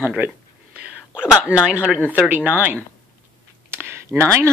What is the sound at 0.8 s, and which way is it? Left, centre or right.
Whispering, centre.